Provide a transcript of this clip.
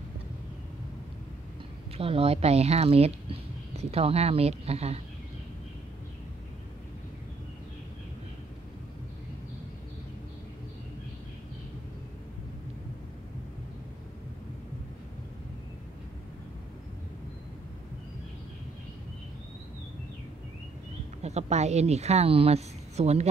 ก็ร้อยไป5 เมตรสีทอง5 เมตรนะคะ แล้วก็ปลายเอ็นอีกข้างมาสวนกัน